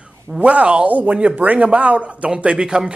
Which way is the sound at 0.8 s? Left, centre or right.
Right.